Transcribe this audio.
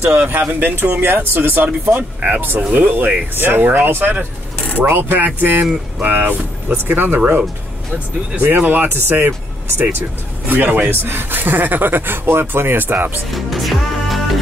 Haven't been to them yet, so this ought to be fun. Absolutely. Yeah, so we're all excited. We're all packed in. Let's get on the road. Let's do this. We have a lot to say. Stay tuned. We got a ways. We'll have plenty of stops.